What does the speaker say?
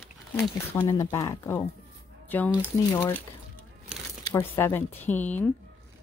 There's this one in the back. Oh, Jones, New York for 17.